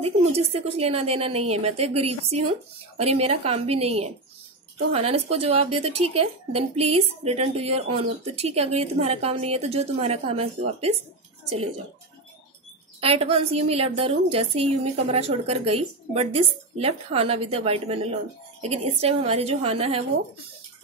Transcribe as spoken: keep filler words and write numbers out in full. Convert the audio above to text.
देखिए, मुझे इससे कुछ लेना देना नहीं है, मैं तो एक गरीब सी हूँ और ये मेरा काम भी नहीं है। तो हाना ने इसको जवाब दिया, तो ठीक है, then please return to your own work। तो ठीक है, अगर ये तुम्हारा काम नहीं है तो जो तुम्हारा काम है उस वापस चले जाओ। At once Yumi left the room। जैसे ही यूमी कमरा छोड़कर गई। But this left Hana with the white man alone। लेकिन इस टाइम हमारी जो हाना है वो।